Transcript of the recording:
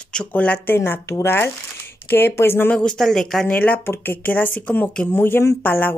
Chocolate natural, que pues no me gusta el de canela porque queda así como que muy empalagoso.